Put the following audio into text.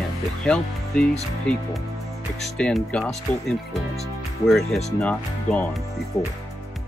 To help these people extend gospel influence where it has not gone before.